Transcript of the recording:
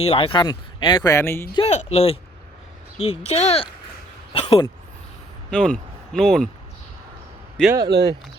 มีหลายคัน แอร์แขวนนี่เยอะเลย อีกเยอะ นู่น นู่น นู่น เยอะเลย